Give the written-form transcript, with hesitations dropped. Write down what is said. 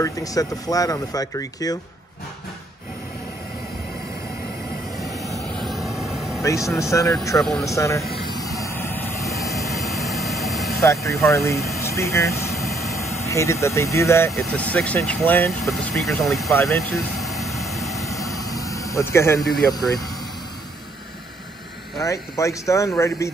Everything's set to flat on the factory EQ. Bass in the center, treble in the center. Factory Harley speakers. Hate it that they do that. It's a 6-inch flange, but the speaker's only 5 inches. Let's go ahead and do the upgrade. All right, the bike's done, ready to be